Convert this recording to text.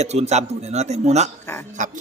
70 3ตัวเนี่ยเนาะแตงโมเนาะ ค่ะ ครับ